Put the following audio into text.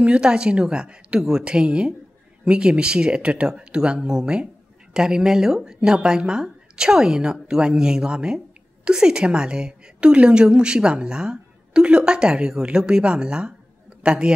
မျိုးသားချင်းတို့ကသူ့ကိုထိန်းရင်မိခင်မရှိတဲ့အတွက်တော့သူကငိုမယ်။ဒါပေမဲ့လို့နောက်ပိုင်းမှာချော့ရင်တော့သူကငြိမ်သွားမယ်။သူ့စိတ်ထဲမှာလဲသူလုံခြုံမှုရှိပါမလား။သူလိုအပ်တာတွေကိုလုပ်ပေးပါမလား။တန်တရား။